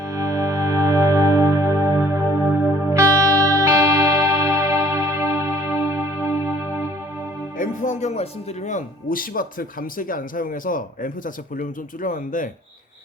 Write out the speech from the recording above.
앰프 환경 말씀드리면 50W 감쇄기 안 사용해서 앰프 자체 볼륨을 좀 줄여놨는데,